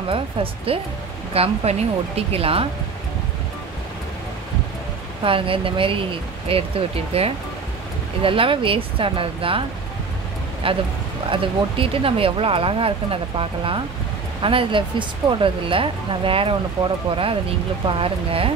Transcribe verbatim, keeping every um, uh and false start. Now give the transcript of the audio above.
நம்ம first come பண்ணி ஒட்டிக்கலாம். பாருங்கள், இந்த மாதிரி எடுத்து ஒட்டியிருக்கேன். இதெல்லாமே வேஸ்டானது தான். அது அது ஒட்டிட்டு நம்ம எவ்வளோ அழகாக இருக்குன்னு அதை பார்க்கலாம். ஆனால் இதில் ஃபிஷ் போடுறதில்ல, நான் வேறு ஒன்று போட போகிறேன். அதை நீங்களும் பாருங்கள்.